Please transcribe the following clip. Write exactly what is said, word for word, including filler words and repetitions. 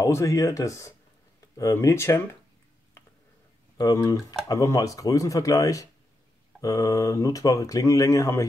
Hause hier, das äh, Minichamp. Ähm, einfach mal als Größenvergleich. Äh, nutzbare Klingenlänge haben wir